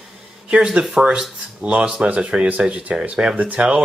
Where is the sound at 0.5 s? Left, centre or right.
Centre.